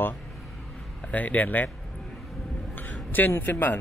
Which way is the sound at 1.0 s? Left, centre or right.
Left.